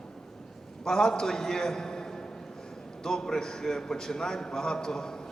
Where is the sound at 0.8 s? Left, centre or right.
Centre.